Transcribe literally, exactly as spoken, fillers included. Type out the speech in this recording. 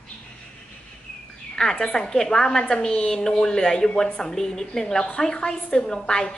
อาจจะสังเกตว่ามันจะมีนูนเหลืออยู่บนสำลีนิดนึงแล้วค่อยๆซึมลงไป